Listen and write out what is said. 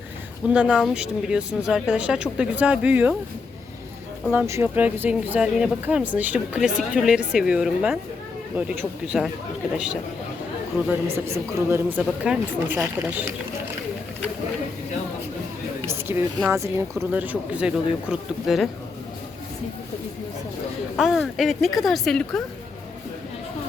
Bundan almıştım biliyorsunuz arkadaşlar. Çok da güzel büyüyor. Allah'ım şu yaprağı güzelin güzelliğine bakar mısınız? İşte bu klasik türleri seviyorum ben. Böyle çok güzel arkadaşlar. Kurularımıza, bizim kurularımıza bakar mısınız arkadaşlar? Mis gibi Nazilli'nin kuruları çok güzel oluyor, kuruttukları. Aa evet, ne kadar selluka?